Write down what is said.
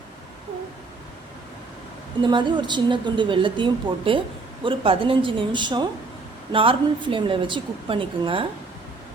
இந்த மாதிரி ஒரு சின்ன துண்டு வெல்லத்தையும் போட்டு ஒரு 15 நிமிஷம் நார்மல் ஃப்ளேமில் வச்சு குக் பண்ணிக்கோங்க.